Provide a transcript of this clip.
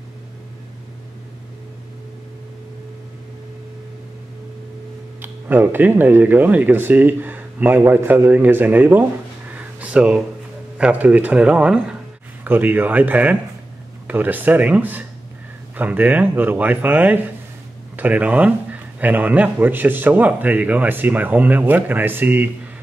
Okay, there you go. You can see MyWi tethering is enabled. So after we turn it on, go to your iPad, go to settings. From there, go to Wi-Fi, turn it on, and our network should show up. There you go. I see my home network and I see